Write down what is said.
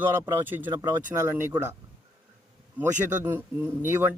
ద్వారా ప్రవచించిన ప్రవచనాలన్నీ కూడా మోషేతో నీ వంటి.